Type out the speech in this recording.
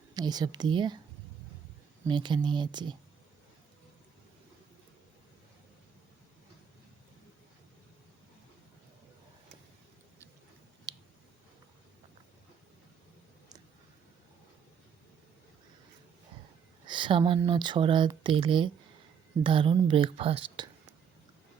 এইসব দিয়ে মেখে নিয়েছি। সামান্য ছড়া তেলে দারুণ ব্রেকফাস্ট।